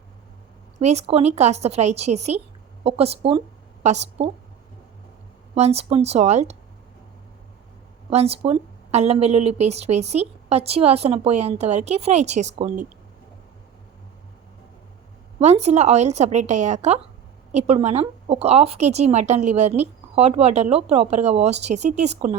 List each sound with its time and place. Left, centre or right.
0.8 s a woman's voice: right
5.5 s speech: right
8.1 s speech: right
15.4 s speech: right